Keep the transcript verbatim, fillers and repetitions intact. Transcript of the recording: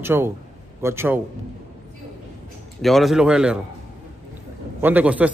Show, God Show. Y ahora sí lo voy a leer. ¿Cuánto costó este?